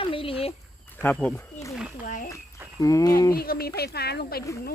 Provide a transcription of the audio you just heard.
มีหลี ครับผม ที่ดินสวย อืม เนี่ยนี่ก็มีไฟฟ้าลงไปถึง